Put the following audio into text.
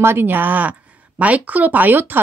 말이냐? Microbiota.